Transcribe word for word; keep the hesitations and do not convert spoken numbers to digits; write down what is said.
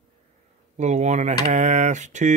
Little one and a half, two.